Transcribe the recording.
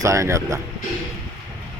సాయం చేద్దాం.